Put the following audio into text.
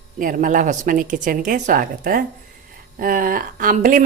ನಿರ್ಮಲಾ ಹೊಸಮನಿ ಕಿಚನ್ಗೆ ಸ್ವಾಗತ. ಅಂಬ್ಲಿ.